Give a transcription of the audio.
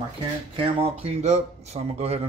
My cam all cleaned up, so I'm gonna go ahead and